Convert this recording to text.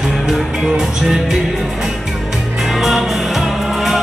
Je le.